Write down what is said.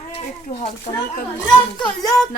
একটু হালকা হালকা।